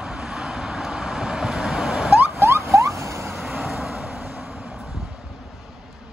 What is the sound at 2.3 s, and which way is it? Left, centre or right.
Rodents, right.